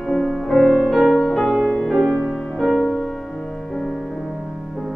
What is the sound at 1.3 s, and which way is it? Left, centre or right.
Music, centre.